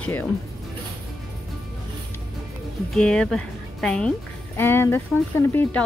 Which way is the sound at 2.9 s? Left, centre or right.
Centre.